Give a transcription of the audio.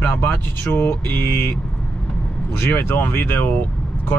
Prema Bačiću i uživajte u ovom videu. Ko